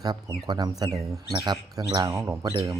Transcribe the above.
ครับผมขอนำเสนอนะครับ เครื่องรางของหลวงพ่อเดิม